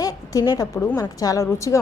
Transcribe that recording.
తినేటప్పుడు మనకు చాలా రుచిగా.